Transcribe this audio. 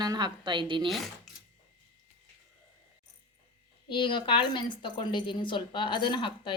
ನಾನು ಹಾಕ್ತಾ ಇದ್ದೀನಿ. ಈಗ ಕಾಳು ಮೆಣಸು ತಗೊಂಡಿದ್ದೀನಿ ಸ್ವಲ್ಪ, ಅದನ್ನು ಹಾಕ್ತಾ.